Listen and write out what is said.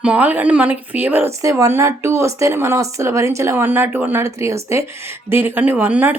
మామూలుగా అండి మనకి ఫీవర్ వస్తే 102 వస్తేనే మనం అస్సలు భరించలేము. 102, 103 వస్తే దీనికండి 1.